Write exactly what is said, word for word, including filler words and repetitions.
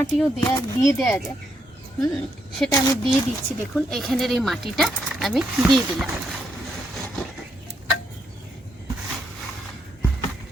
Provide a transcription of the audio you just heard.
মাটিও দেয়া দিয়ে দেওয়া যায়। হুম, সেটা আমি দিয়ে দিচ্ছি। দেখুন, এখানের এই মাটিটা আমি দিয়ে দিলাম।